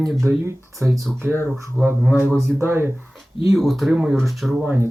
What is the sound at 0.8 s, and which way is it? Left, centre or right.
A man's voice, centre.